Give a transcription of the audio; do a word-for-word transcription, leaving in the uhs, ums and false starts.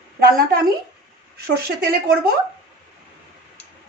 রান্নাটা আমি সর্ষে তেলে করব।